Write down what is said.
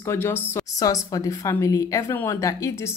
Gorgeous sauce for the family. Everyone that eat this.